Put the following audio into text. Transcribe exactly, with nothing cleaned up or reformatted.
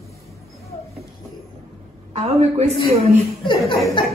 I have a question.